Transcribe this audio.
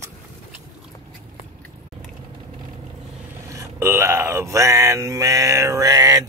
Love and marriage.